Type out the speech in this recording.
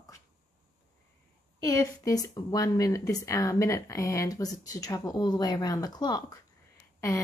If this 1 minute, this minute hand was to travel all the way around the clock, and